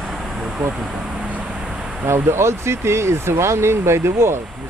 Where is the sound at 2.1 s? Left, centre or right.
Right.